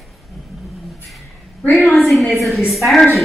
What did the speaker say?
Realising there's a disparity